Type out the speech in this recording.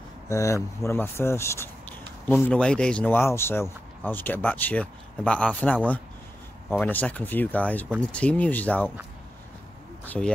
One of my first London away days in a while, so I'll just get back to you in about half an hour, or in a second for you guys, when the team news is out.